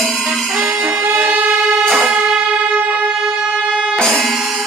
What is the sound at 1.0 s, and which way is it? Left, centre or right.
Music, right.